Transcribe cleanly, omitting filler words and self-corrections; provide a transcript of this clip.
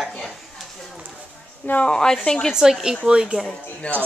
No, I think it's like equally gay. No.